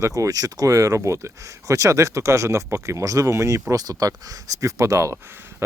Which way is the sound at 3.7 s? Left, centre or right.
Right.